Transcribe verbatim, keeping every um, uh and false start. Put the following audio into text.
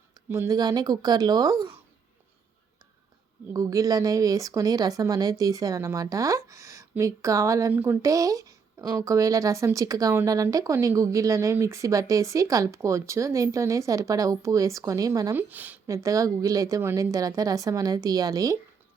ముందుగానే కుక్కర్లో గుగ్గిళ్ళు అనేవి వేసుకొని రసం అనేది తీసాను అనమాట. మీకు కావాలనుకుంటే ఒకవేళ రసం చిక్కగా ఉండాలంటే కొన్ని గుగ్గిళ్ళు అనేవి మిక్సీ పట్టేసి కలుపుకోవచ్చు. దీంట్లోనే సరిపడా ఉప్పు వేసుకొని మనం మెత్తగా గుగ్గిళ్ళు అయితే వండిన తర్వాత రసం అనేది తీయాలి.